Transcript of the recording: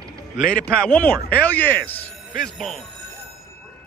Let it pat. One more. Hell yes. Fist bump.